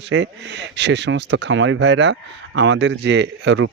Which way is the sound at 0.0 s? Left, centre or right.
Right.